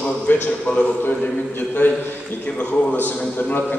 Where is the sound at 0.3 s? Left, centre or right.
Left.